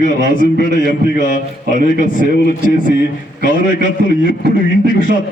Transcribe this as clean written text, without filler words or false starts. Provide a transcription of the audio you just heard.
రాజంపేట ఎంపీగా అనేక సేవలు చేసి కార్యకర్తలు ఎప్పుడు ఇంటికి వచ్చినా.